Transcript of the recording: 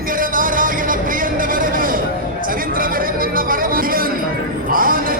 നാരായണ പ്രിയന്റെ വരവ് ചരിത്രമുറങ്ങുന്ന വരവ്. ആന.